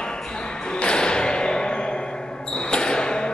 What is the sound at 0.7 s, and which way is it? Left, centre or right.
Music, left.